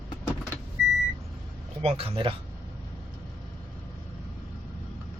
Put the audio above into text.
후방 카메라.